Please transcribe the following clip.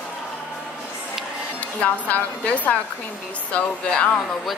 Y'all, their sour cream be so good. I don't know what